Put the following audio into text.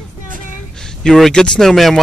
You were a good snowman.